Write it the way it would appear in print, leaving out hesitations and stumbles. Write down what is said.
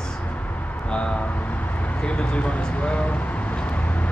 Akuma do one as well.